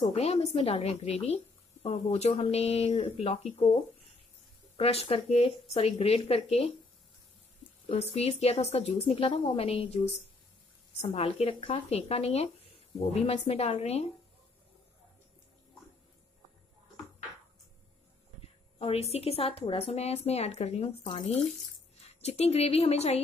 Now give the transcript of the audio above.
हो गए, हम इसमें डाल रहे हैं ग्रेवी। और वो जो हमने लौकी को क्रश करके, सॉरी ग्रेट करके स्क्वीज किया था, उसका जूस निकला था, वो मैंने जूस संभाल के रखा, फेंका नहीं है, वो भी मैं इसमें डाल रहे हैं। और इसी के साथ थोड़ा सा मैं इसमें ऐड कर रही हूँ पानी, जितनी ग्रेवी हमें चाहिए।